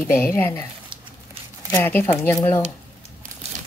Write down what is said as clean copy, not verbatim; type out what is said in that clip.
Bể ra nè, ra cái phần nhân luôn.